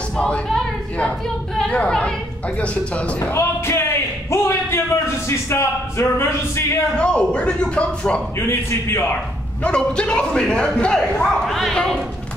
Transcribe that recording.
It's all better. Does that feel better, Ryan? I guess it does, yeah. Okay, who hit the emergency stop? Is there an emergency here? No, where did you come from? You need CPR. No, no, get off of me, man. Hey! Ryan.